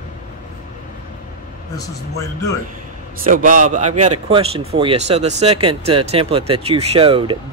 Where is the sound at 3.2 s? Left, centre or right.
Right.